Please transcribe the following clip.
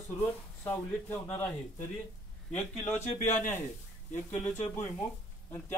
पसरून सावलीत ठेवणार आहे. तरी 1 किलोचे बियाणे आहे, 1 किलोचे भुईमुग आणि त्या.